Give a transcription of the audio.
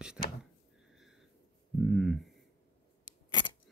것이다.